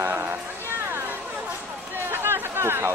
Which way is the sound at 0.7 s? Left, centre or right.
Right.